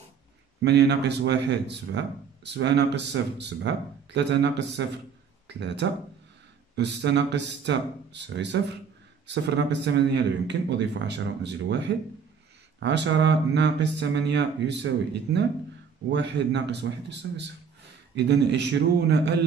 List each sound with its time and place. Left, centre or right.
0.6 s speech: right
16.1 s speech: right